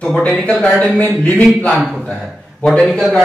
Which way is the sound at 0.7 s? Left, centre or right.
Centre.